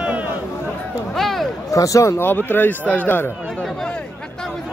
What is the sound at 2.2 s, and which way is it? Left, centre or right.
Speech, left.